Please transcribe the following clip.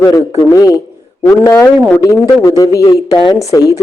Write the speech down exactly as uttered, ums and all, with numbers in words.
அனைவருக்குமே உன்னால் முடிந்த உதவியைத்தான் செய்து.